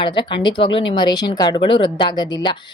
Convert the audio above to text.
ಮಾಡಿದ್ರೆ ಖಂಡಿತವಾಗ್ಲೂ ನಿಮ್ಮ ರೇಷನ್ ಕಾರ್ಡ್ಗಳು ರದ್ದಾಗೋದಿಲ್ಲ.